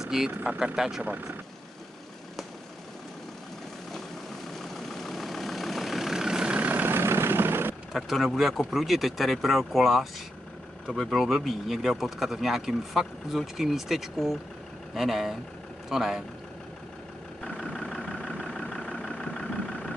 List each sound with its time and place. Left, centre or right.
0.0 s vehicle: centre
0.7 s speech: centre
4.6 s vehicle: centre
6.2 s vehicle: right
6.6 s vehicle: right
6.9 s vehicle: right
7.9 s speech: centre
17.7 s vehicle: centre